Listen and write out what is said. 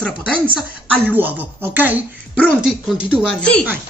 Potenza all'uovo, ok? Pronti? Conti tu, Aria? Sì. Vai.